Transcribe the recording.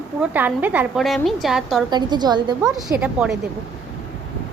পুরো টানবে, তারপরে আমি যা তরকারিতে জল দেবো আর সেটা পরে দেবো।